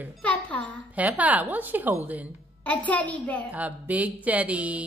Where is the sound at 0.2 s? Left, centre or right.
Centre.